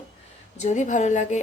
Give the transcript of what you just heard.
যদি ভালো লাগে।